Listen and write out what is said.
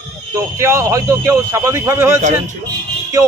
তো কেউ হয়তো কেউ স্বাভাবিকভাবে হয়েছে, কেউ।